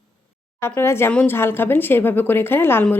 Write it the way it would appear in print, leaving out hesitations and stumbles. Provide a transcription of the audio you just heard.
আপনারা যেমন ঝাল খাবেন সেইভাবে করে এখানে লাল মরিচ।